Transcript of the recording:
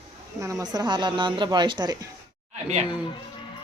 ನನ್ನ ಮೊಸರು ಹಾಲು ಅನ್ನ ಅಂದ್ರೆ ಭಾಳ ಇಷ್ಟ ರೀ.